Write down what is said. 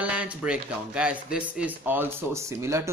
Avalanche Breakdown, guys, this is also similar to